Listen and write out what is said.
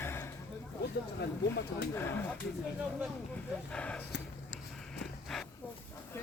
못 맞춰가지고.